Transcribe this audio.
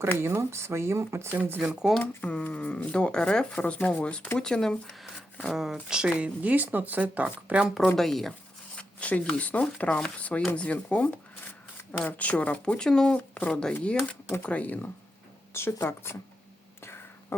Україну своїм цим дзвінком до РФ, розмовою з Путіним. Чи дійсно це так? Прям продає. Чи дійсно Трамп своїм дзвінком вчора Путіну продає Україну? Чи так це?